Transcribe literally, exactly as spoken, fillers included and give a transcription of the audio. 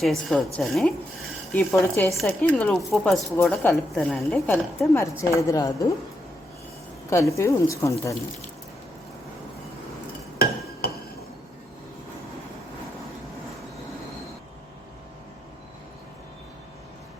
చేసుకోవచ్చని. ఈ పొడి చేసాక ఇందులో ఉప్పు పసుపు కూడా కలుపుతానండి. కలిపితే మరి చేదు రాదు. కలిపి ఉంచుకుంటాను.